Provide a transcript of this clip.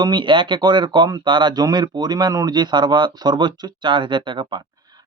জমি 1 একরের কম, তারা জমির পরিমাণ অনুযায়ী সর্বোচ্চ 4000 টাকা পান।